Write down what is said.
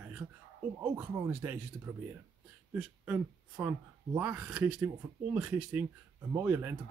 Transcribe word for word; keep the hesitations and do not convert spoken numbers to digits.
Om ook gewoon eens deze te proberen. Dus een van lage gisting of een ondergisting, een mooie lente.